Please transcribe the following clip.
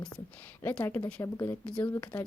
Evet arkadaşlar, bugünlük videomuz bu kadar.